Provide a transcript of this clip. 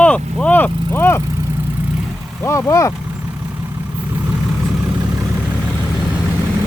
โอ้โอ้ โอ้โอ้